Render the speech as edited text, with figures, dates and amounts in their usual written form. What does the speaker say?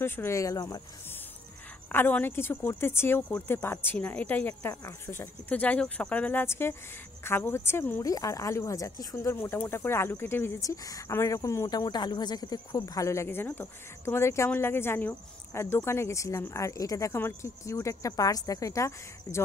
রয়ে গেল আমার। আরও অনেক কিছু করতে চেয়েও করতে পারছি না, এটাই একটা আফসোস আর কি। তো যাই হোক, সকালবেলা আজকে খাবো হচ্ছে মুড়ি আর আলু ভাজা। কি সুন্দর মোটা মোটা করে আলু কেটে ভেজেছি। আমার এরকম মোটা মোটা আলু ভাজা খেতে খুব ভালো লাগে জানো তো, তোমাদের কেমন লাগে জানিও। আর দোকানে গেছিলাম, আর এটা দেখো আমার কি কিউট একটা পার্স, দেখো এটা।